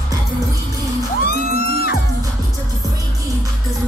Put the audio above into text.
Every weekend 어디든 뛰어다녀 여기저기 freaky. 'Cause.